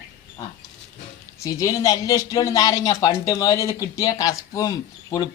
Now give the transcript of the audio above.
ആ, സിജുവിന് നല്ല ഇഷ്ടമാണ് നാരങ്ങ. പണ്ട് മുതൽ ഇത് കിട്ടിയ കസ്പും.